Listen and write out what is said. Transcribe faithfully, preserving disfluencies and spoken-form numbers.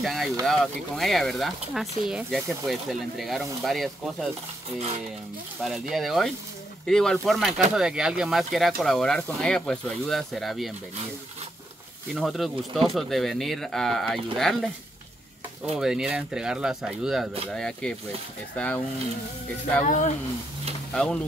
Que han ayudado aquí con ella, ¿verdad? Así es. Ya que pues se le entregaron varias cosas eh, para el día de hoy. Y de igual forma, en caso de que alguien más quiera colaborar con ella, pues su ayuda será bienvenida. Y nosotros gustosos de venir a ayudarle o venir a entregar las ayudas, ¿verdad? Ya que pues está un, está un, a un lugar.